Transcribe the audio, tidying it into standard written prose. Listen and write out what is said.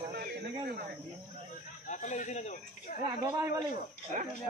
এই আগৰ পৰা আহিব লাগিব।